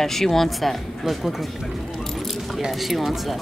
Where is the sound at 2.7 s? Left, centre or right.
Centre.